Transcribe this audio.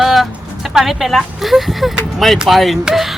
อฉันไปไม่เป็นละ ไม่ไป